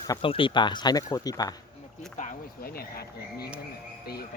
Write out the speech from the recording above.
ครับต้องตีป่าใช้แมคโครตีป่า ตีป่าไว้สวยเนี่ยถ้าเกิดมีเงินน่ะตีไป